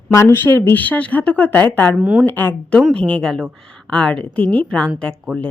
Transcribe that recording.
মানুষের বিশ্বাসঘাতকতায় তার মন একদম ভেঙে গেল আর তিনি প্রাণত্যাগ করলেন।